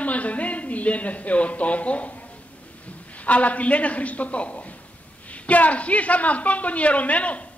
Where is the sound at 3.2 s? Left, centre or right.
Left.